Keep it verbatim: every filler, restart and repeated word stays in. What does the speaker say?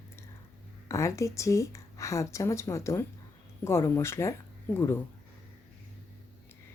আর দিচ্ছি হাফ চামচ মতন গরম মশলার গুঁড়ো।